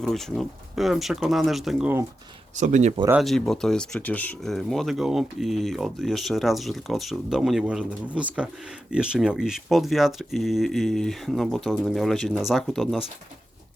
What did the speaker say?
Wrócił. No, byłem przekonany, że ten gołąb sobie nie poradzi, bo to jest przecież młody gołąb i jeszcze raz, że tylko odszedł do domu, nie była żadna wywózka. Jeszcze miał iść pod wiatr i no bo to miał lecieć na zachód od nas.